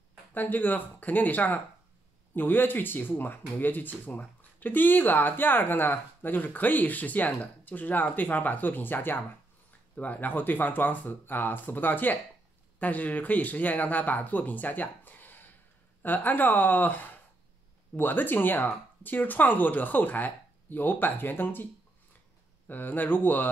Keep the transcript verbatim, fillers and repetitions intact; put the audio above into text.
但这个肯定得上纽约去起诉嘛，纽约去起诉嘛。这第一个啊，第二个呢，那就是可以实现的，就是让对方把作品下架嘛，对吧？然后对方装死啊，死不道歉，但是可以实现让他把作品下架。呃，按照我的经验啊，其实创作者后台有版权登记，呃，那如果。